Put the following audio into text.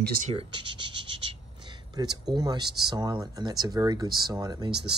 Just hear it, but it's almost silent, and that's a very good sign. It means the